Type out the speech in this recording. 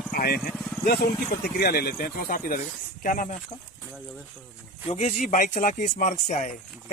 आए हैं, जरा सा उनकी प्रतिक्रिया ले लेते हैं। थोड़ा सा आप इधर, क्या नाम है आपका? योगेश जी, बाइक चला के इस मार्ग से आए।